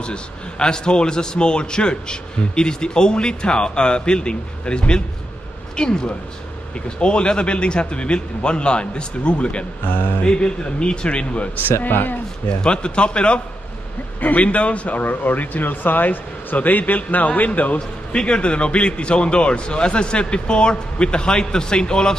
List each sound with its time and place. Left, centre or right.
0.0 s a man's voice: left
9.8 s speech: left
10.2 s a man's voice: left
11.6 s speech: left
12.6 s a man's voice: left
14.2 s a man's voice: left
15.0 s speech: left
16.5 s a man's voice: left
17.7 s a man's voice: left